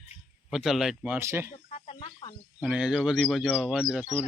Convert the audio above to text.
વધારે લાઇટ મારશે. ખાતર નાખવાનું. અને જો બધી બાજુ વાદળા તોરી.